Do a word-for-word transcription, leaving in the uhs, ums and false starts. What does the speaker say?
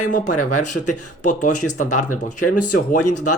Перевершити поточні стандарти блокчейну сьогодні та дати.